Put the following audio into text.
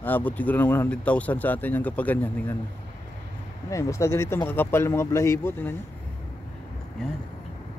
Abot siguro ng 100,000 sa atin yung kapag ganyan. Tingnan nyo. Ano eh, basta ganito makakapal ng mga balahibo. Tingnan nyo. Yan.